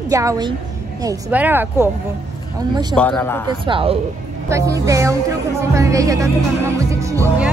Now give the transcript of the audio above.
Legal, hein? É isso, bora lá, Corvo. Vamos mostrar tudo pro pessoal. Tô aqui dentro, como vocês podem ver, já tá tocando uma musiquinha.